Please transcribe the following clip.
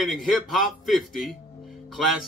Hip Hop 50, Class.